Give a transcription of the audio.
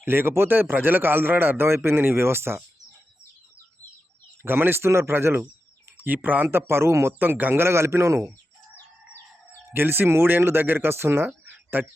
లేకపోతే ప్రజలకు ఆల్రెడీ అర్థమైపోయింది నీ వ్యవస్థ. గమనిస్తున్నారు ప్రజలు. ఈ ప్రాంత పరువు మొత్తం గంగలో కలిపినావు నువ్వు. గెలిచి 3 ఏళ్ళు దగ్గరికి వస్తున్నా.